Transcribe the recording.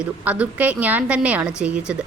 അതൊക്കെ ഞാൻ തന്നെയാണ് ചെയ്യിച്ചത്.